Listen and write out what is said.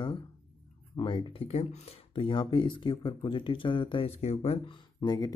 ठीक है। तो यहाँ पे इसके ऊपर पॉजिटिव चार्ज होता है, इसके ऊपर नेगेटिव।